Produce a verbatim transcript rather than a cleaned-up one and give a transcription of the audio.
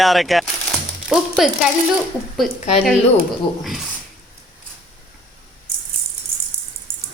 உப்பு, கல்லு உப்பு. கல்லு உப்பு.